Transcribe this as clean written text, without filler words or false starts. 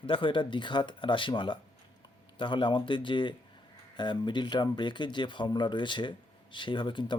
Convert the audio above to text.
দেখো, এটা দ্বিঘাত রাশিমালা। তাহলে আমাদের যে মিডিল টার্ম ব্রেকের যে ফর্মুলা রয়েছে, সেইভাবে কিন্তু।